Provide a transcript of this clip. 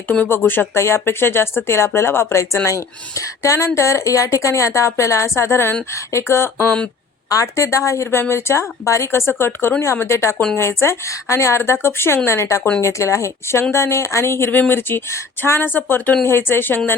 तुम्ही बघू शकता, यापेक्षा जास्त तेल आपल्याला वापरायचं नाही. त्यानंतर या ठिकाणी आता आपल्याला साधारण एक 8 ते 10 हिरव्या मिरच्या बारीक असं कट करून यामध्ये टाकून घ्यायचं आहे आणि अर्धा कप शेंगदाणे टाकून घेतलेला आहे. शेंगदाणे आणि हिरवी मिरची छान असं परतून घ्यायचं आहे. शेंगदाणे.